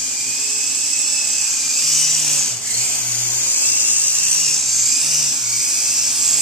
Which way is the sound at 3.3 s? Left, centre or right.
Left.